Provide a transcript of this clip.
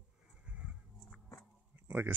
Like I